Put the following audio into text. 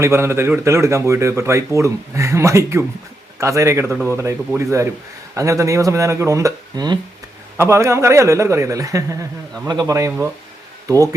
ഈ പറയുന്ന തെളിവെടുക്കാൻ പോയിട്ട് ഇപ്പോൾ ട്രൈപ്പോഡും മൈക്കും കസേരയൊക്കെ എടുത്തുകൊണ്ട് പോകുന്ന ടൈപ്പ് പോലീസുകാരും അങ്ങനത്തെ നിയമ സംവിധാനമൊക്കെ ഇവിടെ ഉണ്ട്. അപ്പോൾ അതൊക്കെ നമുക്കറിയാമല്ലോ, എല്ലാവർക്കും അറിയാലോ അല്ലേ? നമ്മളൊക്കെ പറയുമ്പോൾ തോക്ക്.